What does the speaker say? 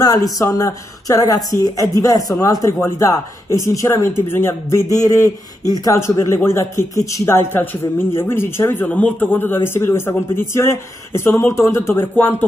Alisson, cioè ragazzi è diverso, hanno altre qualità e sinceramente bisogna vedere il calcio per le qualità che ci dà il calcio femminile. Quindi sinceramente sono molto contento di aver seguito questa competizione e sono molto contento per quanto